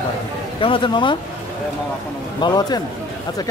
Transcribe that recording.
কেমন আছেন মামা? ভালো আছেন? আচ্ছা।